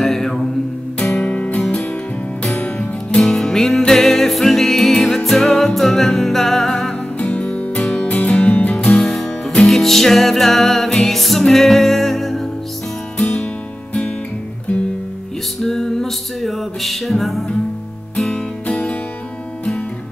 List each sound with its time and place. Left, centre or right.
0.0 s mantra: centre
0.9 s music: left
1.6 s music: centre
2.4 s music: left
7.2 s music: left
8.9 s music: centre
15.6 s music: centre
18.7 s music: left